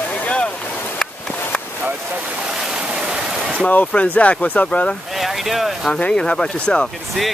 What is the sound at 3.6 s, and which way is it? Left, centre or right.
Speech, left.